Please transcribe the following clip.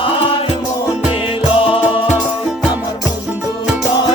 মনে লয়। আমার বন্ধু।